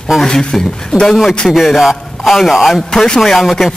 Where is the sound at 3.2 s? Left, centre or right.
Centre.